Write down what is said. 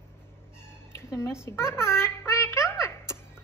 She's a messy girl.